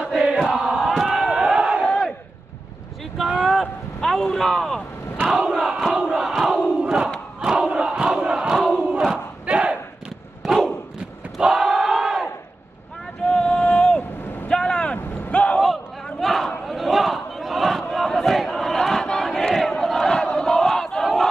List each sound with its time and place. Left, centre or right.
0.2 s crowd: centre
1.9 s battle cry: centre
3.2 s a sound: centre
4.0 s speech: centre
5.5 s crowd: centre
11.3 s battle cry: centre
13.3 s a sound: centre
14.5 s vehicle: centre
15.3 s a sound: centre
15.6 s battle cry: centre